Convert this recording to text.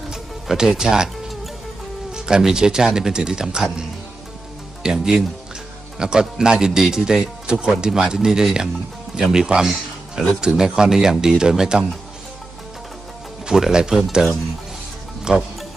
ประเทศชาติ การมีเชื้อชาตินี่เป็นสิ่งที่สำคัญ อย่างยิ่ง แล้วก็น่ายินดีที่ได้ทุกคนที่มาที่นี่ได้ยังมีความระลึกถึงในข้อนี้อย่างดี โดยไม่ต้อง พูดอะไรเพิ่มเติม ก็